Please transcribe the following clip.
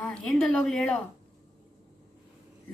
ಏನ್ದಲ್ಲಿ ಹೋಗ್ಲಿ ಹೇಳೋ?